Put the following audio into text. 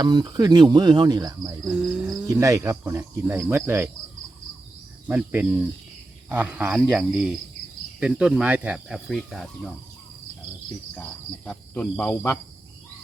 คือนิ้วมือเขานี่แหละใบมันกินได้ครับคนนี้กินได้หมดเลย มันเป็น อาหารอย่างดี เป็นต้นไม้แถบแอฟริกาพี่น้องแถบแอฟริกานะครับ ต้นเบาบับ